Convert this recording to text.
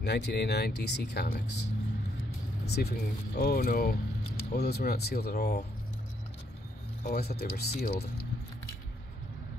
1989 DC Comics. Let's see if we can... Oh no. Oh, those were not sealed at all. Oh, I thought they were sealed.